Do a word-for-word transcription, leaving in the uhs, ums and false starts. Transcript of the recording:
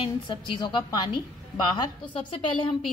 इन सब चीज़ों का पानी बाहर। तो सबसे पहले हम।